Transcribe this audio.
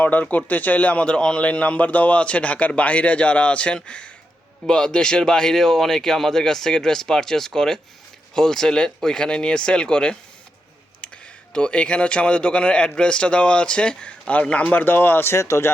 Order করতে চাইলে আমাদের অনলাইন নাম্বার দেওয়া আছে। ঢাকার বাইরে যারা আছেন বা দেশের বাহিরেও অনেকে আমাদের কাছ থেকে ড্রেস পারচেস করে হোলসেলে, ওইখানে নিয়ে সেল করে। তো এখানে হচ্ছে আমাদের দোকানের অ্যাড্রেসটা দেওয়া আছে আর নাম্বার দেওয়া আছে। তো।